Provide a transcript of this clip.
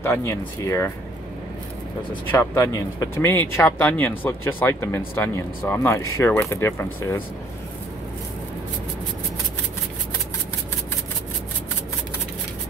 Onions here. This is chopped onions, but to me, chopped onions look just like the minced onions, so I'm not sure what the difference is.